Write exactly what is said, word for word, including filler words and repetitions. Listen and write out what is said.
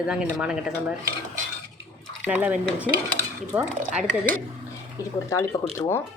இதுதாங்க இந்த மானங்கட்ட சாம்பார். நல்லா வெந்துருச்சு. இப்போது அடுத்தது இதுக்கு ஒரு தாளிப்பை கொடுத்துருவோம்.